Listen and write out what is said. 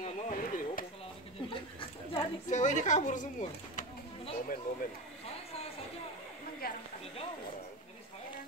Nggak mau akhirnya jadi homo. Ceweknya kabur semua. Momen. Emang jarang, Pak.